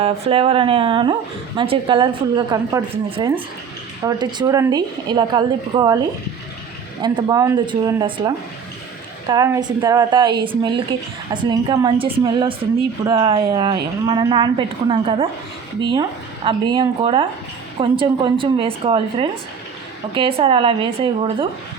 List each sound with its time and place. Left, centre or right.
0.0 s a woman's voice: right
7.0 s a woman's voice: centre
9.3 s a woman's voice: centre